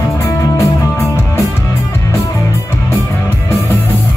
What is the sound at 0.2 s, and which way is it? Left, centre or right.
Music, left.